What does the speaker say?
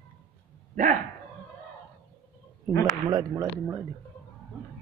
મુળાઈ મુળાઈ મુળાઈ મુળાઈ.